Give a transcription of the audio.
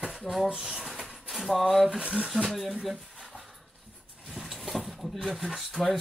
Jeg har også meget af det pizza med hjem igen. Fordi jeg fik stress.